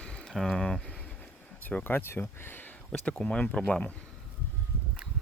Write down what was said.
Цю акацію. Ось таку маємо проблему.